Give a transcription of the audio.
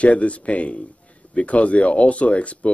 Share this pain because they are also exposed.